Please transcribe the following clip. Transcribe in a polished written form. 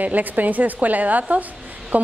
La experiencia de Escuela de Datos.